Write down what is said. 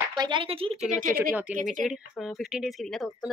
चलिए बच्चों छुट्टियाँ होती है लिमिटेड 15 डेज़ की थी ना, तो।